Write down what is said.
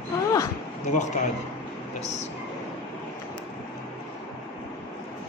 ده ضغط عادي بس.